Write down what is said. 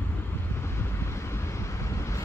(no speech)